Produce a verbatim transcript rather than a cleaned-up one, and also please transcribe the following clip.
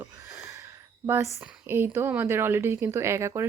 বাস এই তো আমাদের অলরেডি কিন্তু একা করে।